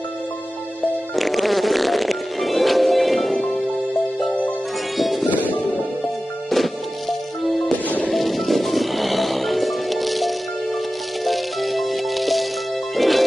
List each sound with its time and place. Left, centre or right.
1.1 s music: centre
4.9 s music: centre
5.3 s music: left
6.5 s music: centre